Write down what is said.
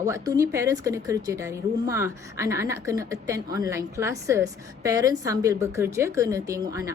Waktu ni parents kena kerja dari rumah, anak-anak kena attend online classes, parents sambil bekerja kena tengok anak.